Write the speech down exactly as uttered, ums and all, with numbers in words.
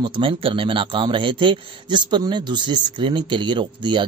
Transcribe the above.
मुतमईन करने में नाकाम रहे थे, जिस पर उन्हें दूसरी स्क्रीनिंग के लिए रोक दिया।